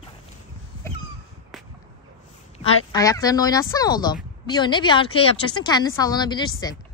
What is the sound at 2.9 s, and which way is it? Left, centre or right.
Speech, centre.